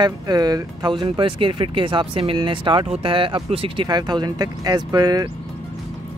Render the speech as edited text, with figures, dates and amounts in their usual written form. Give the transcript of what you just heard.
1000 पर square feet के हिसाब से मिलने स्टार्ट होता है, अप टू 65,000 तक एज़ पर।